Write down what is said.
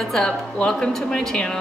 What's up? Welcome to my channel.